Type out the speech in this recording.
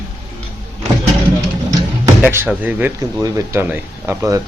একসাথেই বেড, কিন্তু ওই বেডটা নাই। আপনাদের।